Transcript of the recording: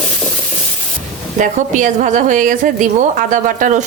দেখো পেঁয়াজ ভাজা হয়ে গেছে, দিব আদা বাটা, রসুন।